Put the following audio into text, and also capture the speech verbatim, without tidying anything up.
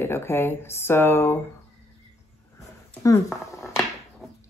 Okay, so, hmm.